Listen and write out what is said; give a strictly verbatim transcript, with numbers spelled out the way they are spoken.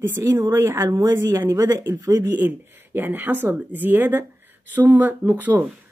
تسعين ورايح على الموازي، يعني بدأ الفيض يقل، يعني حصل زيادة ثم نقصان.